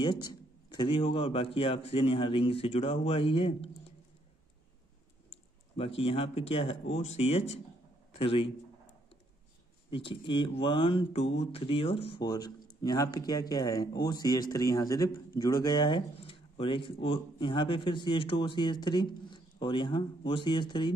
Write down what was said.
CH3 होगा और बाकी ऑक्सीजन यहाँ रिंग से जुड़ा हुआ ही है। बाकी यहाँ पे क्या है OCH3। देखिए 1 2 3 और 4, यहाँ पे क्या क्या है OCH3 यहाँ सिर्फ जुड़ गया है और एक ओ यहाँ पे फिर CH2 OCH3 और यहाँ OCH3।